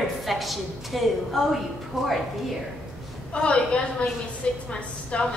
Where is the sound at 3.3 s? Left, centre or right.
Left.